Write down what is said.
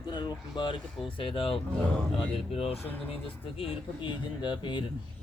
রূহ মুবারকে পৌঁছে দাও। আমাদের প্রিয় সঙ্গী দস্তগীর ফকির জিন্দা পীর।